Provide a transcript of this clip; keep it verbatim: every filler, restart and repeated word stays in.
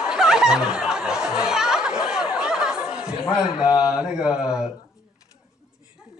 请问呃那个。